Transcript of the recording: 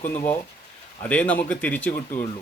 കൊടുക്കുന്നുവോ അതേ നമുക്ക് തിരിച്ചു കിട്ടുകയുള്ളൂ.